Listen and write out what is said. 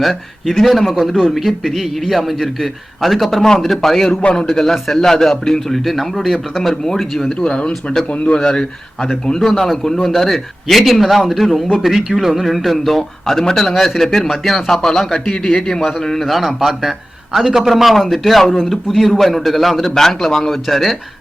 இதுவே நமக்கு வந்துட்டு ஒரு மிகப்பெரிய இடியா அமைஞ்சிருக்கு. அதுக்கப்புறமா வந்துட்டு பழைய ரூபா நோட்டுகள்லாம் செல்லாது அப்படின்னு சொல்லிட்டு நம்மளுடைய பிரதமர் மோடிஜி வந்துட்டு ஒரு அனௌன்ஸ்மெண்ட்டை கொண்டு வந்தாரு. அதை கொண்டு வந்தாலும் கொண்டு வந்தாரு. ஏடிஎம்ல தான் வந்துட்டு ரொம்ப பெரிய கியூல வந்து நின்றுட்டு இருந்தோம். அது மட்டும் இல்லைங்க, சில பேர் மத்தியானம் சாப்பாடுலாம் கட்டிக்கிட்டு ஏடிஎம் வாசல்ல நின்று தான் நான் பார்த்தேன். அதுக்கப்புறமா வந்துட்டு அவர் வந்துட்டு புதிய ரூபாய் நோட்டுகள்லாம் வந்துட்டு பேங்க்ல வாங்க வச்சாரு.